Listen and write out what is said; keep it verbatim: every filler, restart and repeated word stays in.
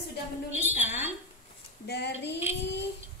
Sudah menuliskan dari.